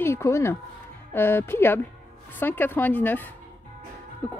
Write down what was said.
Silicone, pliable, 5,99. Donc